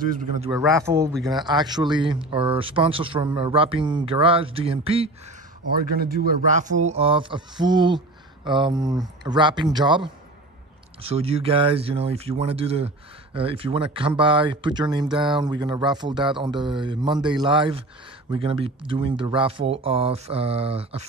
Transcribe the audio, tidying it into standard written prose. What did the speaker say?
Do is we're gonna do a raffle. We're gonna actually, our sponsors from Wrapping Garage, DNP, are gonna do a raffle of a full wrapping job. So you guys, you know, if you want to do the, if you want to come by, put your name down. We're gonna raffle that on the Monday live. We're gonna be doing the raffle of a